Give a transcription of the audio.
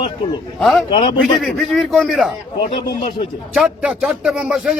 হ্যাঁ, বিজেপির কর্মীরা। কটা বোমবাস হয়েছে? চারটা বোমবাস হয়েছে।